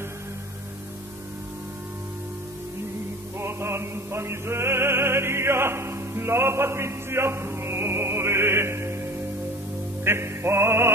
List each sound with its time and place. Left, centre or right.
3.3 s music: right
10.0 s music: right